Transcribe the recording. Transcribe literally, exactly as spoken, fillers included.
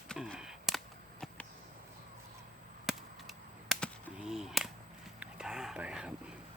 นี่ ค่ะ ไปครับ